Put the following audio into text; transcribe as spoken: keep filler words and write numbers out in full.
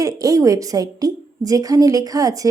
এই ওয়েবসাইটটি, যেখানে লেখা আছে।